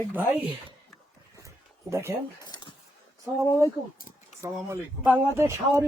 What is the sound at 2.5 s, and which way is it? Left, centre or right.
Dishes, centre.